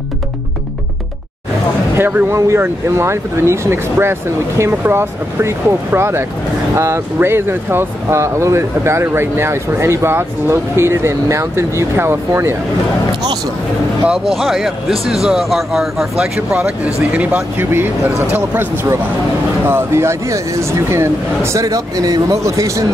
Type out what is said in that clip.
Hey everyone, we are in line for the Venetian Express and we came across a pretty cool product. Ray is going to tell us a little bit about it right now. He's from Anybots, located in Mountain View, California. Awesome. Well, hi, yeah, this is our flagship product. It is the AnyBot QB. That is a telepresence robot. The idea is you can set it up in a remote location.